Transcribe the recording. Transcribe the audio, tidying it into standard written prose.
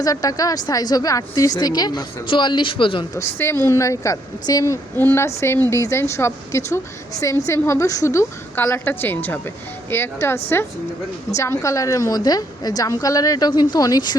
হাজার টাকা। আর সাইজ হবে 38 থেকে 44 পর্যন্ত। সেম উন্নার কাজ, সেম উন্না, সেম ডিজাইন, সব কিছু সেম সেম হবে, শুধু কালারটা চেঞ্জ হবে। এ একটা আছে জাম কালারের মধ্যে, জাম কালারের এটাও কিন্তু অনেক।